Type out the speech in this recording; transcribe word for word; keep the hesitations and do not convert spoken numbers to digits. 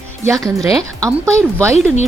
ಯಾಕಂದ್ರೆ umpire wide.